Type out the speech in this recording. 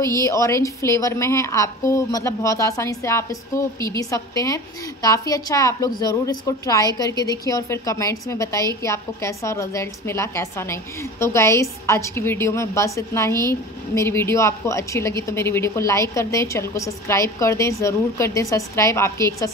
ये orange flavour में है, आपको मतलब बहुत आसानी से आप इसको पी भी सकते हैं। काफ़ी अच्छा है, आप लोग ज़रूर इसको ट्राई करके देखिए और फिर कमेंट्स में बताइए कि आपको कैसा रिजल्ट मिला कैसा नहीं। तो गाइस आज की वीडियो में बस इतना ही। मेरी वीडियो आपको अच्छी लगी तो मेरी वीडियो को लाइक कर दें, चैनल को सब्सक्राइब कर दें, ज़रूर कर दें सब्सक्राइब। आपके एक